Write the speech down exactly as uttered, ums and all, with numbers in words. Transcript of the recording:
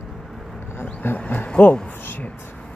Oh, shit.